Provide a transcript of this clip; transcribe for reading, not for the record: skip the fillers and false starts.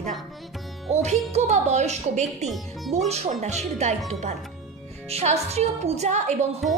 না। অভিজ্ঞ বা বয়স্ক ব্যক্তি মূল সন্ন্যাসীর দায়িত্ব পান। শাস্ত্রীয় পূজা এবং হোম।